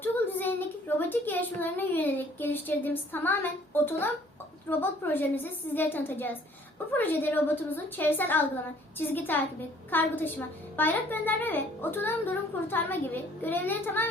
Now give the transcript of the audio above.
Ortaokul düzeyindeki robotik yarışmalarına yönelik geliştirdiğimiz tamamen otonom robot projemizi sizlere tanıtacağız. Bu projede robotumuzun çevresel algılama, çizgi takibi, kargo taşıma, bayrak gönderme ve otonom durum kurtarma gibi görevleri tamamen